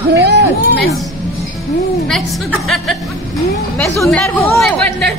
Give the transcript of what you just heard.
मैं सुंदर हूँ। मैं बंदर।